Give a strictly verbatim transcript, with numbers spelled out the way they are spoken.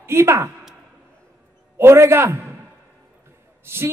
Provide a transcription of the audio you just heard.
今俺が。